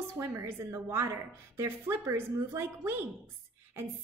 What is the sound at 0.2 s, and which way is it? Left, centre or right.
A woman's voice, right.